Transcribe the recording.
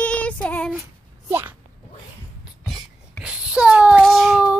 And yeah. So.